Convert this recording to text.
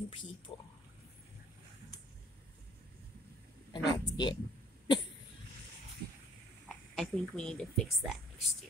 People. And that's it. I think we need to fix that next year.